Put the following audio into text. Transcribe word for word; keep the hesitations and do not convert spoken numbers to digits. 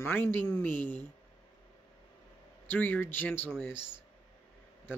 Reminding me through your gentleness the